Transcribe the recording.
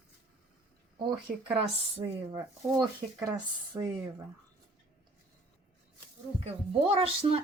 Ох і красиве, ох і красиве. Руки в борошно.